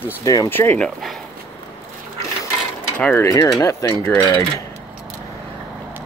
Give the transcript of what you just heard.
This damn chain up. Tired of hearing that thing drag.